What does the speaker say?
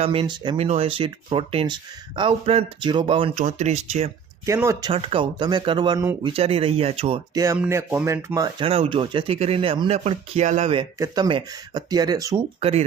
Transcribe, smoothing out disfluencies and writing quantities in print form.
Vitamins, amino acid, proteins, આ ઉપરાંત 05234 છે, તેનો છંટકાવ તમે કરવાનું વિચારી રહ્યા છો તે અમને કોમેન્ટમાં જણાવજો, જેથી કરીને અમને પણ ખ્યાલ આવે કે તમે અત્યારે શું કરી.